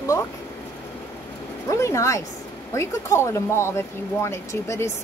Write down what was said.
Look, really nice. Or you could call it a mauve if you wanted to, but it's